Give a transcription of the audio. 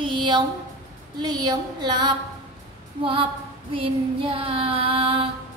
ยว เหลียวหลับ วับวิญญา